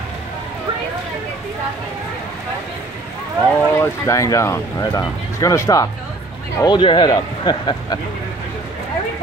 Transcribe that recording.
Oh, it's bang down, right down. It's gonna stop. Hold your head up.